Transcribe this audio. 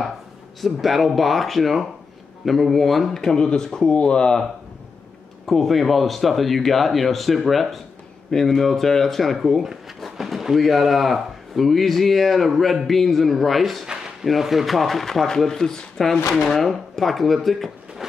This is a battle box, you know. Number one. It comes with this cool thing of all the stuff that you got, you know, SITREPs in the military. That's kind of cool. We got Louisiana red beans and rice, you know, for apocalypse times come around. Apocalyptic.